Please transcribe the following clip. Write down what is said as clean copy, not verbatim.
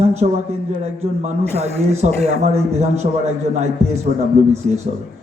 বিধানসভা কেন্দ্রের একজন মানুষ আইএএস হবে, আমার এই বিধানসভার একজন আইপিএস বা ডাব্লিউবিসিএস হবে।